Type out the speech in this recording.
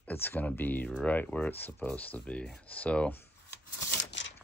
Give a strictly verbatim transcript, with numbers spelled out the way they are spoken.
It's gonna be right where it's supposed to be. So.